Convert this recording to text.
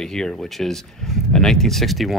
Here, which is a 1961